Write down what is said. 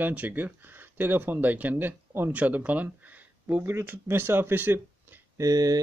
Çekiyor. Telefondayken de 13 adım falan. Bu Bluetooth mesafesi.